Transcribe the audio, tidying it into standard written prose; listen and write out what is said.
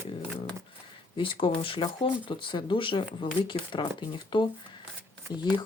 військовим шляхом, то це дуже великі втрати. Ніхто їх.